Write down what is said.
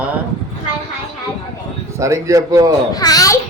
Hi hi hi. సరిగ్గా చెప్పు. Hi.